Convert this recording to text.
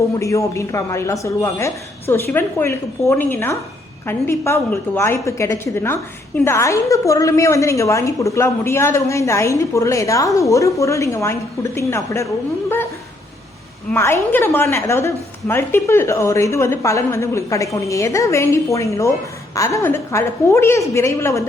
முடியும் அப்படின்ற மாதிரிலாம் சொல்லுவாங்க. ஸோ சிவன் கோயிலுக்கு போனீங்கன்னா கண்டிப்பாக உங்களுக்கு வாய்ப்பு கிடைச்சிதுன்னா இந்த 5 பொருளுமே வந்து நீங்கள் வாங்கி கொடுக்கலாம். முடியாதவங்க இந்த 5 பொருளை ஏதாவது ஒரு பொருள் நீங்கள் வாங்கி கொடுத்தீங்கன்னா கூட ரொம்ப பயங்கரமான, அதாவது மல்டிபிள் ஒரு இது வந்து பலன் வந்து உங்களுக்கு கிடைக்கும். நீங்கள் எதை வேண்டி போனீங்களோ அதை வந்து கூடிய விரைவில் வந்து.